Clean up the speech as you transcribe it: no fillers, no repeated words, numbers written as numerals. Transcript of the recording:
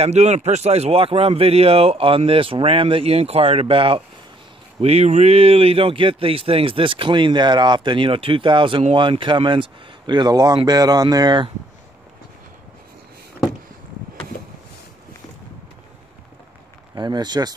I'm doing a personalized walk around video on this Ram that you inquired about. We really don't get these things this clean that often. You know, 2001 Cummins. Look at the long bed on there. I mean, it's just